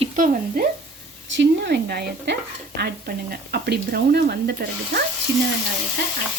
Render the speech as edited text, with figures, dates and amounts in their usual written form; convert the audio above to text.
இப்போ வந்து சின்ன வெங்காயத்தை ஆட் பண்ணுங்கள். அப்படி ப்ரௌனாக வந்த பிறகு தான் சின்ன வெங்காயத்தை ஆட்.